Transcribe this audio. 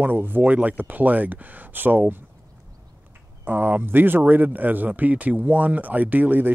Want to avoid like the plague. So these are rated as a PET1. Ideally, they